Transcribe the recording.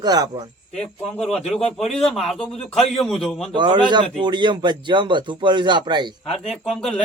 કર આપણને. તે એક કામ કર, વધેલું કોઈ પડ્યું છે? મારે તો બધું ખાઈ ગયો હું તો, મને તો ખબર જ પડ્યું છે નથી. પૂરીએમ ભજીયામ બધું પડ્યું છે આપણા. હા, તો એક કામ કર.